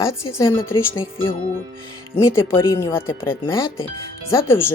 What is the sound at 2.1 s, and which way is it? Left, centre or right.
Speech, centre.